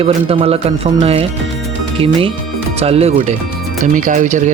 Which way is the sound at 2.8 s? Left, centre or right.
Centre.